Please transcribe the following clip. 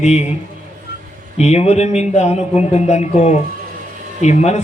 ఇది ఎవరి మీద అనుకుంటుందనుకో ఈ మనసు.